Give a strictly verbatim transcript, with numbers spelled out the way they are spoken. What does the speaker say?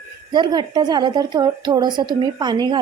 जर घट्ट झालं तर थो थोडंसं तुम्ही पाणी घाल.